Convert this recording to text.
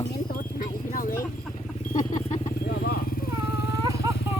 เหม็นตดให้พี่น้องเอ้ย